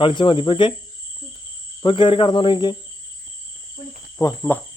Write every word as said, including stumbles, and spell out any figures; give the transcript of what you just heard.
കളിച്ചാൽ മതി. പോയിക്കേ, പോയി കയറി കടന്നുറങ്ങിക്കേ. പോ, വാ.